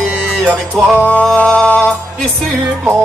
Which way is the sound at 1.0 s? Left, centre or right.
Centre.